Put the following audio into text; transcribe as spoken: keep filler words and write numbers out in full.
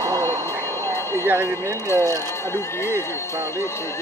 Et j'arrivais même euh, à l'oublier, je parlais, c'est.